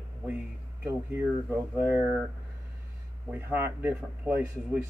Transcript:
We go here, go there. We hike different places. We